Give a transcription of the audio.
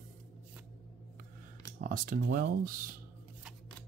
Austin Wells.